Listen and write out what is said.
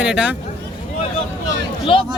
এটা?